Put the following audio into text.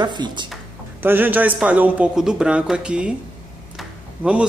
Grafite. Então a gente já espalhou um pouco do branco aqui. Vamos